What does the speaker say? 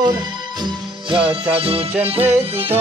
Că ți-aducem pe.